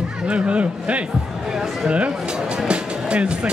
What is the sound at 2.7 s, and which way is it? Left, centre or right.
Music, right.